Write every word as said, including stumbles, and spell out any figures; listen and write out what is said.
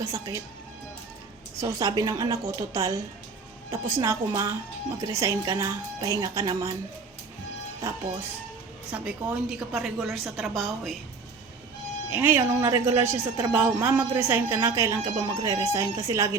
Sakit. So sabi ng anak ko, total, tapos na ako ma, mag-resign ka na, pahinga ka naman. Tapos, sabi ko, hindi ka pa regular sa trabaho eh. Eh ngayon, nung na-regular siya sa trabaho, ma, mag-resign ka na, kailan ka ba magre-resign? Kasi lagi